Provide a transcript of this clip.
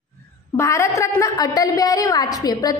Bharat Ratna Atal Bihari Vajpayee.